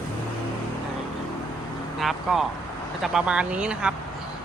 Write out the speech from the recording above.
นะครับก็จะประมาณนี้นะครับ